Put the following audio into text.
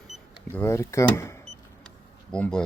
Дверка. Бомба.